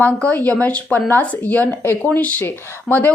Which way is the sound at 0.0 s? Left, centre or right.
Left.